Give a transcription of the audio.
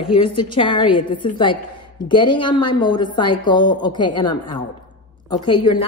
Here's the Chariot. This is like getting on my motorcycle, okay, and I'm out. Okay, you're not.